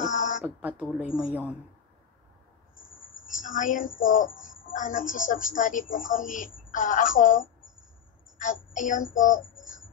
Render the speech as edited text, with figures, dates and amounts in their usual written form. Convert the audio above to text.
Pagpatuloy mo yon. Sa ngayon po, nagsi-self-study po kami, ako. At ayun po,